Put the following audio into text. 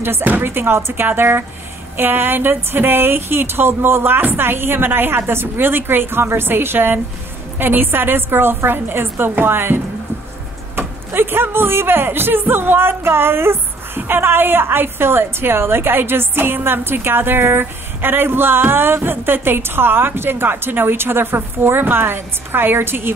Just everything all together. And today he told me, well, last night him and I had this really great conversation, and he said his girlfriend is the one. I can't believe it. She's the one, guys. And I feel it too. Like, I just seeing them together, and I love that they talked and got to know each other for 4 months prior to even.